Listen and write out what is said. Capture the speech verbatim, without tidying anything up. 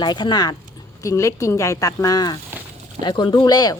ลายขนาดกิ่งเล็กกิ่งใหญ่ตัดมา หลายคนรู้แล้ว